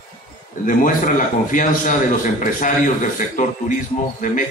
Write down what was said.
Demuestra la confianza de los empresarios del sector turismo de México.